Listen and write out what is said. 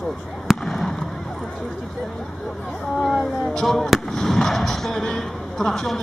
Czołg 34 trafiony.